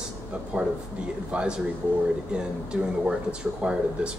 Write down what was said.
A part of the advisory board in doing the work that's required of this.